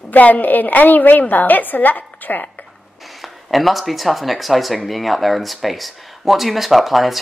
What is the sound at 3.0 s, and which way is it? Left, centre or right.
Speech, centre.